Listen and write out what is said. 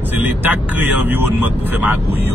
Se Leta k kreye anviwònman k pou fè magouy yo.